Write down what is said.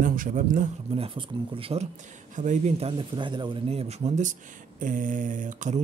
وشبابنا، ربنا يحفظكم من كل شر. حبايبي، انت عندك في الوحدة الأولانية يا باشمهندس قانون.